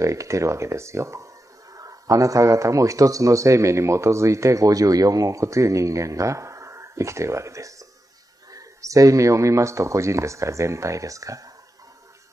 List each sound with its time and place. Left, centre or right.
0.0 s speech: right